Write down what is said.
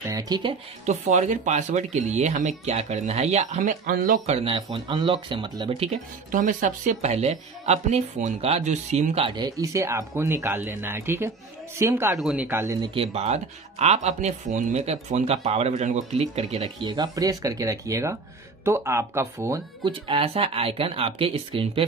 हैं, ठीक है। तो फॉरगेट पासवर्ड के लिए हमें क्या करना है या हमें अनलॉक करना है फ़ोन, अनलॉक से मतलब है, ठीक है। तो हमें सबसे पहले अपने फ़ोन का जो सिम कार्ड है इसे आपको निकाल लेना है, ठीक है। सिम कार्ड को निकाल लेने के बाद आप अपने फ़ोन का पावर बटन को क्लिक करके रखिएगा, प्रेस करके रखिएगा, तो आपका फ़ोन कुछ ऐसा आइकन आपके स्क्रीन पे।